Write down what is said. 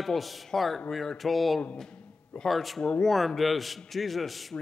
Disciples' heart, we are told, hearts were warmed as Jesus